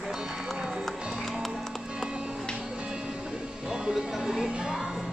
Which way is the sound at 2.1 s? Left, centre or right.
Right.